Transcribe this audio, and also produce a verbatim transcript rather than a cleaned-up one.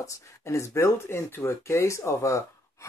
And it's built into a case of a